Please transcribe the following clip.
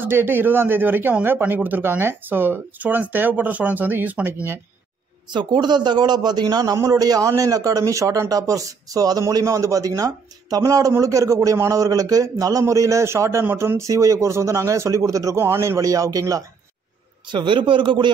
Date 20ஆம் தேதி வரைக்கும் அவங்க பண்ணி கொடுத்துருக்காங்க. ஸோ ஸ்டூடெண்ட்ஸ், தேவைப்படுற ஸ்டூடெண்ட்ஸ் வந்து யூஸ் பண்ணிக்கிங்க. ஸோ கூடுதல் தகவலாக பார்த்தீங்கன்னா நம்மளுடைய online academy short and toppers, so அது மூலிமா வந்து பார்த்தீங்கன்னா தமிழ்நாடு முழுக்க இருக்கக்கூடிய மாணவர்களுக்கு நல்ல முறையில் ஷார்ட் ஹேண்ட் மற்றும் சிஓஏ கோர்ஸ் வந்து நாங்கள் சொல்லிக் கொடுத்துட்ருக்கோம் ஆன்லைன் வழியாக, ஓகேங்களா? ஸோ விருப்பம் இருக்கக்கூடிய